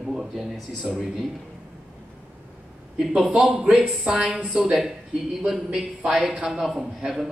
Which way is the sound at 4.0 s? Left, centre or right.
Centre.